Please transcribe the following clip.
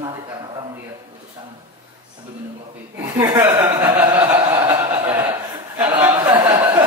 Menarik karena orang melihat lukisan sambil minum kopi. Ya. Kalau